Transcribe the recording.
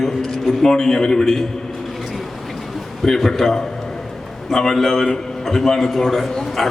Good morning everybody. പ്രിയപ്പെട്ട നാം എല്ലാവരും അഭിമാനത്തോടെ.